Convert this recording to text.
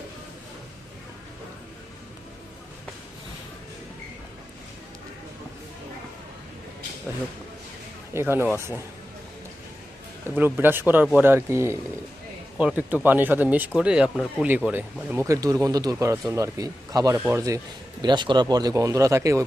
যাই হোক, এখানেও আছে। এগুলো ব্রাশ করার পরে আর কি অল্প একটু পানির সাথে মিক্স করে আপনার কুলি করে, মানে মুখের দুর্গন্ধ দূর করার জন্য আর কি। খাবারের পর যে ব্রাশ করার পর যে গন্ধটা থাকে ওই।